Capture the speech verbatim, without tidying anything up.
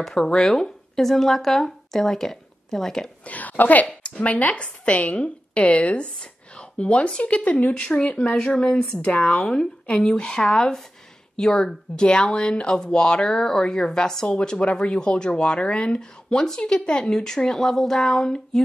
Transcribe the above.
Peru is in LECA. They like it. They like it. Okay, my next thing is once you get the nutrient measurements down and you have your gallon of water or your vessel, which whatever you hold your water in, once you get that nutrient level down, you